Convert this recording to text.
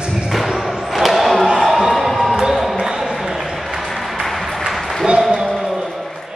Well done, well done.